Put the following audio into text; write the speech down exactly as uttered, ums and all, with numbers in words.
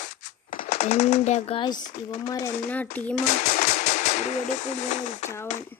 എന്റെ ഗായ്സ്, ഇവന്മാരെന്നാ ടീമാ. ഒരു വെടി കൂടി മതി ചാവാൻ.